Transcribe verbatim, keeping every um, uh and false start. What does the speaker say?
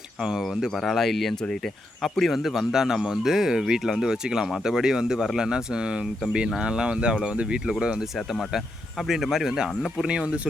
அவங்க வந்து வராளா இல்லையான்னு சொல்லிட்டு. அப்படி வந்து வந்தால் நம்ம வந்து வீட்டில் வந்து வச்சுக்கலாம். மற்றபடி வந்து வரலன்னா தம்பி நான்லாம் வந்து அவளை வந்து வீட்டில் கூட வந்து சேர்த்த மாட்டேன் அப்படின்ற மாதிரி வந்து அன்னபூர்ணியும் வந்து சொல்லி.